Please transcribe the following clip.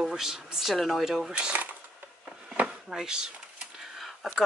Over it. I'm still annoyed over it. Right. I've got